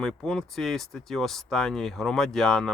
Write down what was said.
Пункт цієї статті останній: громадянам.